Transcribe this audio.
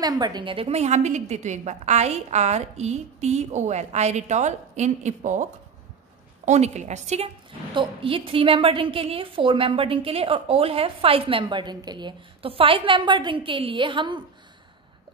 Member ring है। देखो मैं यहां भी लिख देती हूँ एक बार, IRETOL, iritol in epoch O nucleus, ठीक है। तो ये 3 मेंबर रिंग के लिए, 4 मेंबर रिंग के लिए और ऑल है 5 मेंबर रिंग के लिए। तो 5 मेंबर रिंग के लिए हम